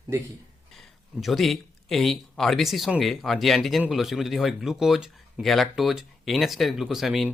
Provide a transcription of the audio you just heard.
দেখি। যদি এই আরবিসির সঙ্গে আর যে অ্যান্টিজেনগুলো সেগুলো যদি হয় glucose, galactose, N-acetyl glucosamine.